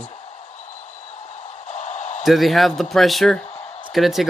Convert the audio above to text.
Does he have the pressure? It's gonna take